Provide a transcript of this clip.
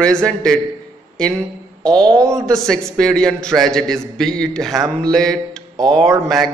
Presented in all the Shakespearean tragedies, be it Hamlet or